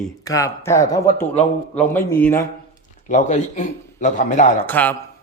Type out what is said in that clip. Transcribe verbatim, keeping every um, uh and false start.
ครับ ถ้าถ้าวัตถุเราเราไม่มีนะ เราก็ เราทำไม่ได้หรอก ครับ